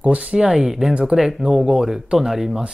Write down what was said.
5試合連続でノーゴールとなりまし